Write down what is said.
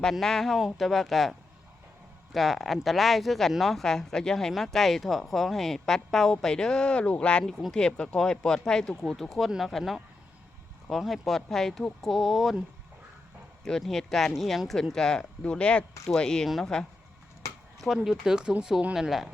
บ้านนาเฮาแต่ว่าก็ อันตรายคือกันเนาะค่ะก็อย่าให้มาใกล้เถาะขอให้ปัดเป่าไปเด้อลูกหลานอยู่กรุงเทพก็ขอให้ปลอดภัยทุกผู้ทุกคนเนาะค่ะเนาะ ขอให้ปลอดภัยทุกคน เกิดเหตุการณ์อีหยังขึ้นก็ดูแลตัวเองเนาะค่ะ คนอยู่ตึกสูงๆนั่นแหละ